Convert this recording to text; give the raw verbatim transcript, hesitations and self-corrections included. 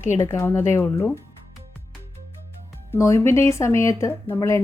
എടുക്കാവുന്നതേ ഉള്ളൂ. നൊയമ്പിന്റെ ഈ സമയത്ത് നമ്മൾ.